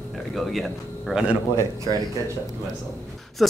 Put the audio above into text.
There we go again, running away, trying to catch up to myself. So.